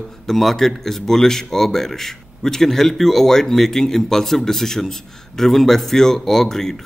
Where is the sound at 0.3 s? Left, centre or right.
Centre.